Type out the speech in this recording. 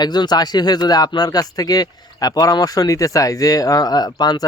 একজন চাষি হয়ে যদি আপনার কাছ থেকে পরামর্শ নিতে চায় যে পান।